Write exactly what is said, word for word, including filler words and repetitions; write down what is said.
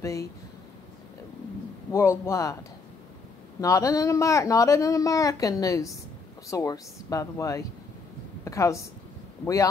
Be worldwide. Not in an Amer- not in an American news source, by the way, because we all.